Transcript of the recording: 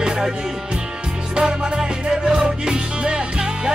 Radí, zbarmanej nevyloudíš, ne.